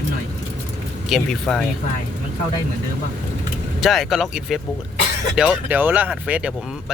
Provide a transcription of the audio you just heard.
หน่อย เกม Free Fire Free Fire มันเข้าได้เหมือนเดิมป่ะ ใช่ก็ล็อกอิน Facebook เดี๋ยวรหัสเฟซเดี๋ยวผม